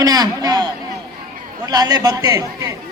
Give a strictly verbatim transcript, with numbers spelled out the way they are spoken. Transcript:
ना. कुठला आणले बघते.